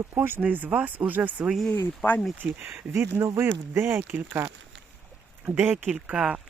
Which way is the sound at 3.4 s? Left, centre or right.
Right.